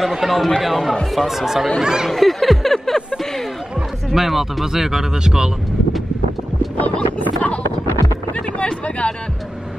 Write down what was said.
O canal do Miguel, mano. Fácil, sabem como é que é? Bem, malta, vazei agora da escola. Oh, Gonçalo, um bocadinho mais devagar, anda.